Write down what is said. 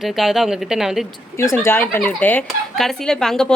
தான் அவங்கக்கிட்ட நான் வந்து டியூஷன் ஜாயின் பண்ணி விட்டேன். கடைசியில் இப்போ அங்கே.